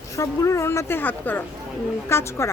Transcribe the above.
সবগুলোর ওড়নাতে হাত করা, কাজ করা।